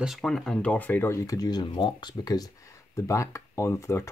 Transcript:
This one and Darth Vader you could use in MOCs because the back of their